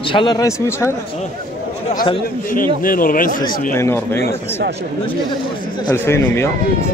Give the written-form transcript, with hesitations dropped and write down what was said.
شحال الرئيس وين شحال؟ شحال؟ 42 500. 42 و 500، 2100.